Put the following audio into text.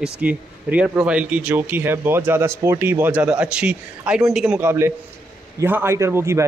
इसकी rear profile की, जो कि है बहुत ज़्यादा स्पोर्टी, बहुत ज़्यादा अच्छी i20 के मुकाबले। यहाँ आई टर्बो की।